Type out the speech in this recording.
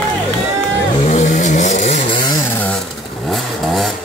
(no speech)